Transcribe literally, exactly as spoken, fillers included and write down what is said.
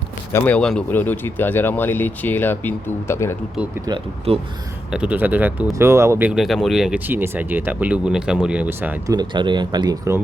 Ramai orang duk, duk, duk cerita Azarama ni leceh lah, pintu tak boleh nak tutup, pintu nak tutup, nak tutup satu-satu. So awak boleh gunakan modul yang kecil ni saja, tak perlu gunakan modul yang besar. Itu cara yang paling ekonomi.